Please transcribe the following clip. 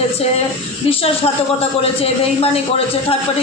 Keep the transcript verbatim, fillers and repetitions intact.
বিশ্বাসঘাতকতা করেছে, বেইমানি করেছে, থার্ড পার্টি।